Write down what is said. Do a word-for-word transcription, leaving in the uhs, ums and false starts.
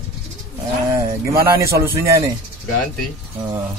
Eh, gimana ini solusinya ini? Ganti. Eh.